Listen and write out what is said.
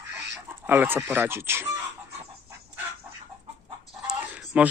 Ale co poradzić. Może.